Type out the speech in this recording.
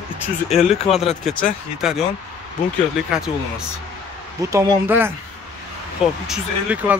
350 kvadratgacha yetadigan bunkerli kotelimiz. Bu tomonda, xo'p, 350 kvadrat.